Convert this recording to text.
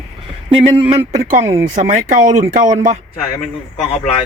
นี่มันเป็นกล้องสมัยเก่ารุ่นเก่าอันบ่ ใช่ครับมันกล้องออฟไลน์.